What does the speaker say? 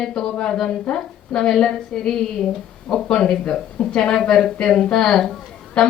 ತಗೋಬಾರ್ದು ಅಂತ ನಾವೆಲ್ಲರೂ ಸೇರಿ ಒಪ್ಕೊಂಡಿದ್ದು, ಚೆನ್ನಾಗಿ ಬರುತ್ತೆ ಅಂತ. ತಮ್ಮ.